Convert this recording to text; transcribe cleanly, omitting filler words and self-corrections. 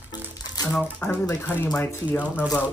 I really like honey in my tea. I don't know about